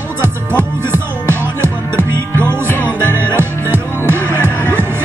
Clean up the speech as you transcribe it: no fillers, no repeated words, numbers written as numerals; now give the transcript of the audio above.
I suppose it's old partner, but the beat goes on. Da da da da.